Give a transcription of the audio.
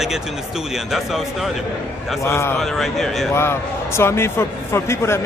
I get you in the studio? And that's how it started. That's how it started right there, yeah. Wow. So, I mean, for people that